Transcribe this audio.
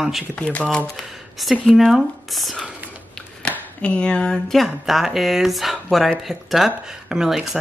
You get the Evolvh sticky notes. And yeah, that is what I picked up. I'm really excited.